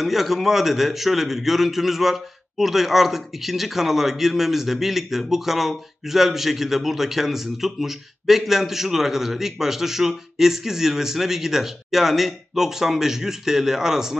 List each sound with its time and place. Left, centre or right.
0.0 s a man's voice: centre